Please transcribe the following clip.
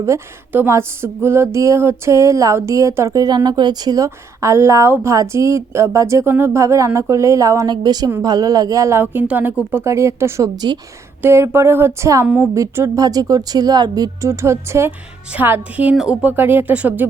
তো মাছগুলো দিয়ে হচ্ছে লাউ দিয়ে তরকারি রান্না করেছিল। আর লাউ ভাজি বা যে কোনোভাবে রান্না করলেই লাউ অনেক বেশি ভালো লাগে। আর লাউ কিন্তু অনেক উপকারী একটা সবজি। তো এরপরে হচ্ছে আম্মু বিটরুট ভাজি করছিল। আর বিটরুট হচ্ছে স্বাধীন উপকারী একটা সবজি।